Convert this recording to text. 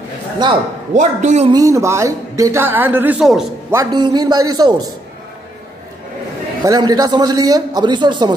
Now what do you mean by data and resource? What do you mean by resource? पहले हम data समझ लिए, अब resource समझ।